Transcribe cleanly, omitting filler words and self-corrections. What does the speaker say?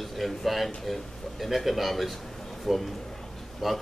In economics from.